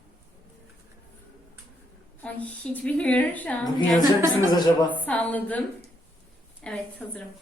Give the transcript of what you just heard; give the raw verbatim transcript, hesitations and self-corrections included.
Ay, hiç bilmiyorum şu an. Bugün yazacak mısınız acaba? Salladım. Evet, hazırım.